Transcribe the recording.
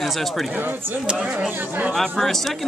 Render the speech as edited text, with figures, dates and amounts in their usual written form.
So it's pretty good. For a second.